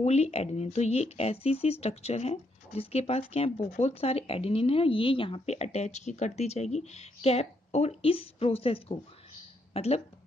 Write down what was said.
Poly adenine. तो ये एक ऐसी सी स्ट्रक्चर है जिसके पास क्या है, बहुत सारे एडेनिन है, ये यहाँ पे अटैच की कर दी जाएगी कैप, और इस प्रोसेस को मतलब।